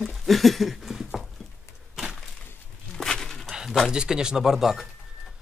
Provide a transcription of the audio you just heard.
Да, здесь, конечно, бардак.